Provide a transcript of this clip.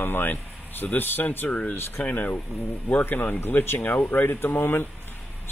Online. So this sensor is kind of working on glitching out right at the moment.